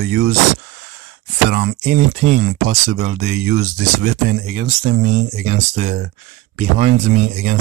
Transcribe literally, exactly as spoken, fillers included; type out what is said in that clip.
Use from anything possible. They use this weapon against me, against the behind me, against.